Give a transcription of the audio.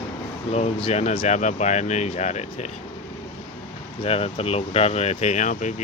लोग जो है ना ज़्यादा बाहर नहीं जा रहे थे, ज़्यादातर लोग डर रहे थे। यहाँ पे भी।